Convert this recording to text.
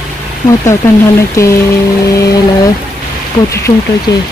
Mua tàu tan thằng này chè lỡ cô chú chú tôi chè.